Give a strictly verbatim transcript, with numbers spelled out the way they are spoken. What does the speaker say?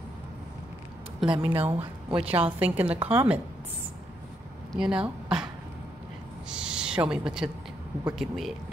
Let me know what y'all think in the comments. You know? Show me what you're working with.